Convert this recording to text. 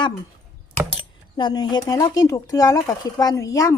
ำ แล้วหนุ่ยเฮ็ดให้ลาวกินทุกเทื่อ ลาวก็คิดว่าหนุ่ยยำ